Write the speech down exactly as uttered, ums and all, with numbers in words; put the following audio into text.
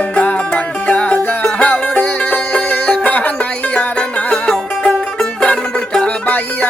বাইয়া যাও রে কানাইয়ার নাও, উজান বইটা বাইয়া।